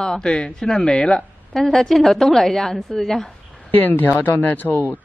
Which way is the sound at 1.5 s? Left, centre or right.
Centre.